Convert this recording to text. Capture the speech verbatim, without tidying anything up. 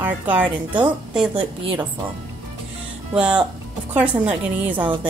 Our garden. Don't they look beautiful? Well, of course I'm not gonna use all of